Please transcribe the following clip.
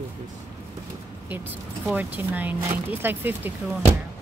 It's 49.90. It's like 50 kroner.